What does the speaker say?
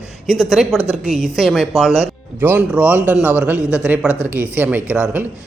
இந்த திரைப்படத்திற்கு இசையமைப்பாளர் ஜான் ரோல்டன் அவர்கள் இந்த திரைப்படத்திற்கு இசையமைக்கிறார்கள்.